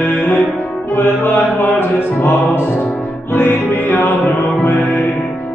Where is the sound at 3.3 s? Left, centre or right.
Left.